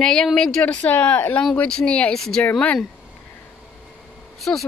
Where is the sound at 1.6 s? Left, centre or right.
Centre.